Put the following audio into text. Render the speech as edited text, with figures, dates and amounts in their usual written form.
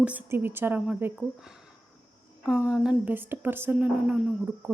ಸತಿ ವಿಚಾರ ಮಾಡಬೇಕು. ನನ್ನ ಬೆಸ್ಟ್ ಪರ್ಸನನ್ನು ನಾನು.